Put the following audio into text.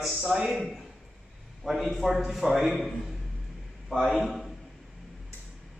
Side, 1845 pi.